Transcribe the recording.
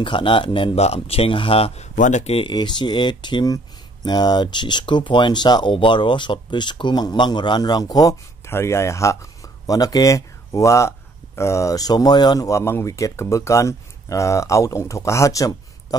Ka·na inenba am·chengaha. Uandake ACA team 19.1 over-o 49 mangmang run-rangko tariaiaha. Uandake ua somoion uamang wicket gimikan out ong·tokahachim.